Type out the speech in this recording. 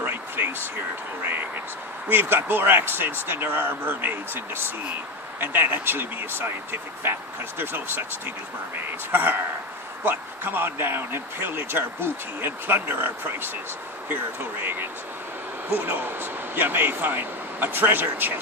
Right place here at O'Reagan's. We've got more accents than there are mermaids in the sea. And that actually be a scientific fact, because there's no such thing as mermaids. But come on down and pillage our booty and plunder our prices here at O'Reagan's. Who knows, you may find a treasure chest.